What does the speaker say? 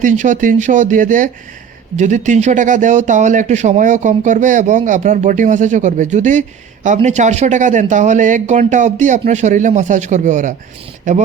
300 300 দিয়ে দিয়ে যদি 300 টাকা দেও তাহলে একটু সময়ও কম করবে এবং আপনার বডি ম্যাসাজও করবে। যদি আপনি 400 টাকা দেন তাহলে 1 ঘন্টা অবধি আপনার শরীরে ম্যাসাজ করবে ওরা। এবং